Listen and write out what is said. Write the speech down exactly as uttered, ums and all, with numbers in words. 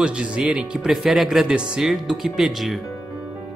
Dizerem que prefere agradecer do que pedir.